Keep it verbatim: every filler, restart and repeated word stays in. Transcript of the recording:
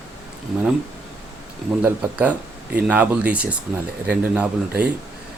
మనం ముందల పక్క ఈ నాబులు తీసేసుకునాలి. రెండు నాబులు ఉంటాయి.